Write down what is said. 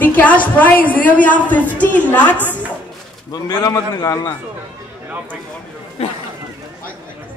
The cash prize, here we have 50 lakhs. मेरा मत निकालना।